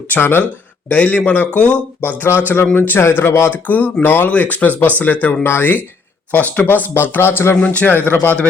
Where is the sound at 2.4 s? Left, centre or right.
Left.